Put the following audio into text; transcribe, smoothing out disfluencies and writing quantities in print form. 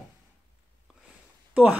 또.